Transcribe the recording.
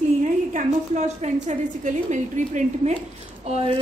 ली हैं। ये camouflage prints है basically military print में, और।